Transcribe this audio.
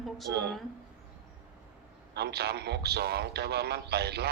62 3362 แต่ว่ามันไปล